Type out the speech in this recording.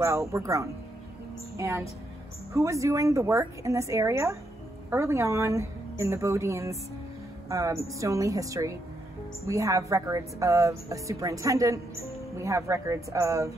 Well, were grown. And who was doing the work in this area? Early on in the Bodines Stoneleigh history, we have records of a superintendent, we have records of